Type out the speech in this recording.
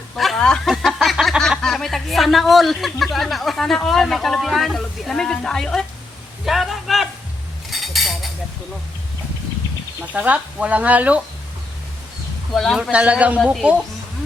May tagiya. Sana all. Sana all, may kalubian. Lamig gud kaayo eh. Masarap, walang halo. Walang Yung talagang buko.